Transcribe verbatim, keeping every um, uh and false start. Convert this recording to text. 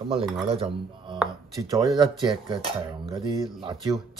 啊，另外咧就誒、呃、切咗一隻嘅長嗰啲辣椒。